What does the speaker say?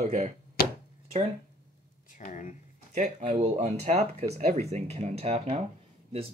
Okay. Turn. Turn. Okay, I will untap, because everything can untap now. This